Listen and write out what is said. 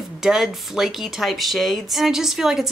Dud flaky type shades, and I just feel like it's